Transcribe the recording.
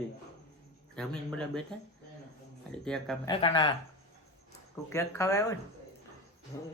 જમીન બધા બેઠા. અરે કેક કાપે. એ કાના, તું કેક ખાવા આવ્યો ને?